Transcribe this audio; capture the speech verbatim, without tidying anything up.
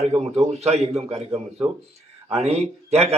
कार्यक्रम होतो, उत्साही एकदम कार्यक्रम असतो आणि त्या.